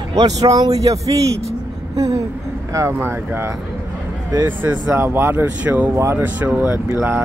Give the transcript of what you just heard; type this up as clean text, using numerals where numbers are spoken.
What's wrong with your feet? Oh my God. This is a water show at Bellagio.